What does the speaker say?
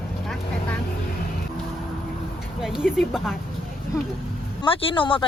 ไปจ่ายตังค์ เหลือ 20 บาท เมื่อกี้หนูหมดไป